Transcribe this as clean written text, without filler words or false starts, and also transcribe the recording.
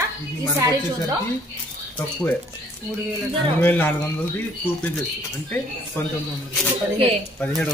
ఈ శారీ చూద్దాం. తక్కువే, 3400ది 2 పీసెస్ అంటే 1900. 17.